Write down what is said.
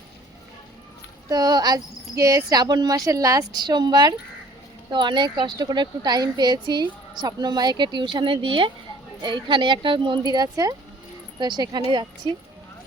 তো আজকে শ্রাবণ মাসের লাস্ট সোমবার, তো অনেক কষ্ট করে একটু টাইম পেয়েছি স্বপ্ন মায়েকে টিউশনে দিয়ে। এইখানে একটা মন্দির আছে, তো সেখানে যাচ্ছি।